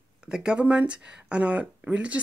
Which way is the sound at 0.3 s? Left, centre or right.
Centre.